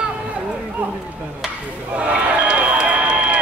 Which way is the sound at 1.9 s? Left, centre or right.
Right.